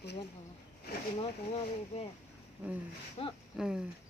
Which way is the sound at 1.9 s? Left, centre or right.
Left.